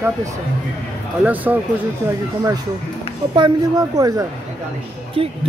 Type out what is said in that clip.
Tá, pessoal? Olha só o conjuntinho aqui como é show. Ô pai, me diga uma coisa. Que